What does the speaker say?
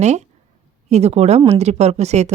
இது கூட முந்திரி பருப்பு சேர்த்து.